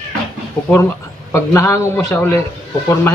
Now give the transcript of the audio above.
Pag nahango mo siya uli, pupurmahin.